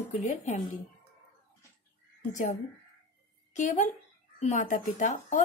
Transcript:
Nuclear family, जब केवल माता पिता और